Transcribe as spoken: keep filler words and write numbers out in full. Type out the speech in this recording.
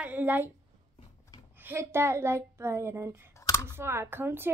Like, hit that like button before I come to.